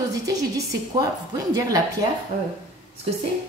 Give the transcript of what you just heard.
J'ai dit, c'est quoi? Vous pouvez me dire la pierre, ce que c'est?